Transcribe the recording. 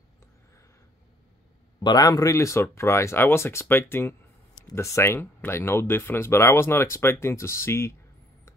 But I'm really surprised. I was expecting the same, like no difference, but I was not expecting to see